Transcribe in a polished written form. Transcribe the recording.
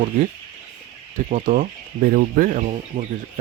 মুরগি ঠিকমতো বেড়ে উঠবে এবং মুরগির।